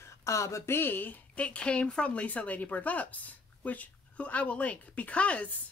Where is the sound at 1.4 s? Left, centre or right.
Left.